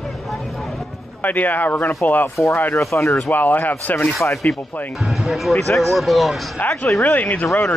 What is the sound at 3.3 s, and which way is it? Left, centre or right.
Speech, left.